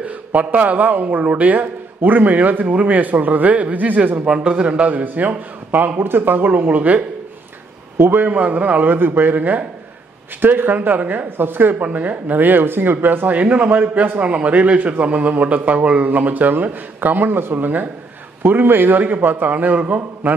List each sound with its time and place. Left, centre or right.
0.0 s speech: right
4.3 s speech: right
8.0 s speech: right